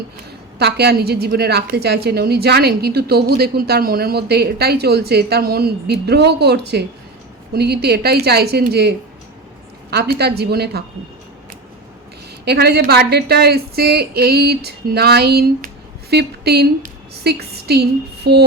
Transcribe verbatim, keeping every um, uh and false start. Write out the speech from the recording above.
তাকে আর নিজের জীবনে রাখতে চাইছেন না, উনি জানেন, কিন্তু তবু দেখুন তার মনের মধ্যে এটাই চলছে, তার মন বিদ্রোহ করছে। উনি কিন্তু এটাই চাইছেন যে আপনি তার জীবনে থাকুন। এখানে যে বার্থডেটা এসছে eight nine fifteen sixteen four.